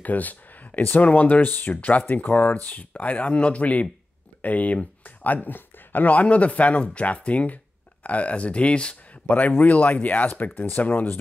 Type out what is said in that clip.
Because in 7 Wonders, you're drafting cards. I'm not really I don't know, I'm not a fan of drafting as it is, but I really like the aspect in 7 Wonders.